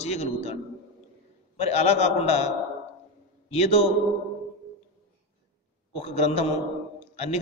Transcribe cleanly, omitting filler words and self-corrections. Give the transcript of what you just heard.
చేయగలుగుతాడు. మరి అలా కాకుండా ఏదో ఒక గ్రంథము అన్ని